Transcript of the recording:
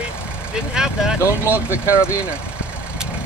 Didn't have that. Don't lock the carabiner.